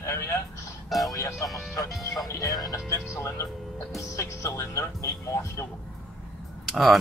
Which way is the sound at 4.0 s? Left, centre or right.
Left.